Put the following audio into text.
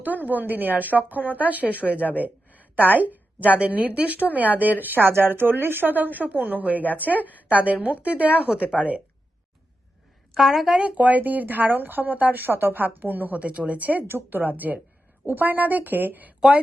নতুন বন্দি নেয়ার সক্ষমতা শেষ হয়ে যাবে। তাই যাদের নির্দিষ্ট মেয়াদের সাজার 40% পূর্ণ হয়ে গেছে, তাদের মুক্তি দেয়া হতে পারে। কারাগারে কয়েদির ধারণ ক্ষমতার শতভাগ পূর্ণ হতে চলেছে যুক্তরাজ্যের। উপায় না দেখে কয়েদি।